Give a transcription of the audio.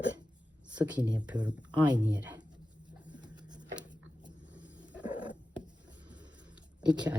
Sık iğne yapıyorum aynı yere. 2.